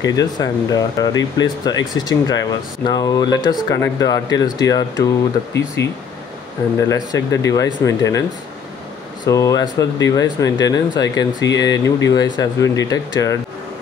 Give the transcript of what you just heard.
Packages and replace the existing drivers. Now let us connect the rtlsdr to the PC and let's check the device maintenance. So as per the device maintenance, I can see a new device has been detected.